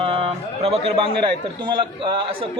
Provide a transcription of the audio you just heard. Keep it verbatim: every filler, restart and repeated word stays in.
प्रभाकर बांगर आहे. तर तुम्हाला अ, असं.